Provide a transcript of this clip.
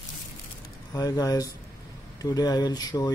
Hi guys, today I will show